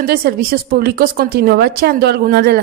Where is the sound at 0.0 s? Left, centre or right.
Right.